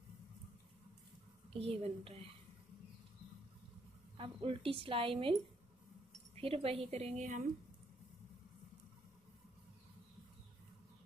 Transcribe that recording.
ये बन रहा है। अब उल्टी सिलाई में फिर वही करेंगे हम।